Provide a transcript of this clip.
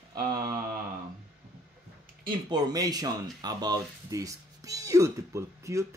information about this beautiful, cute.